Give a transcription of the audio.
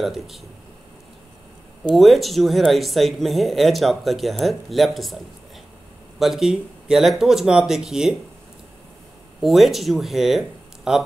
देखिए OH जो है राइट साइड में है, H आपका क्या है लेफ्ट साइड में है। बल्कि गैलेक्टोज में आप देखिए OH जो है आप।